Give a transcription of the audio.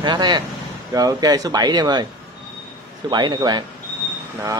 Hết ha. Rồi ok, số 7 đi em ơi. Số 7 nè các bạn. Đó.